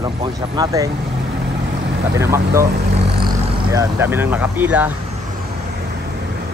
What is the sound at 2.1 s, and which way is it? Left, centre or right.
Speech, centre.